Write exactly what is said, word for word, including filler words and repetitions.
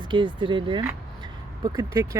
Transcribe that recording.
Gezdirelim. Bakın teker.